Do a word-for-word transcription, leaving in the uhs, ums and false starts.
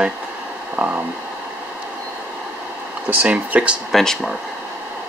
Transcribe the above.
Um, the same fixed benchmark.